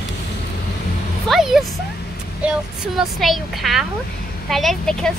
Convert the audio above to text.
Foi isso. Eu te mostrei o carro. Parece que eu